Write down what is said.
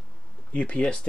UPS.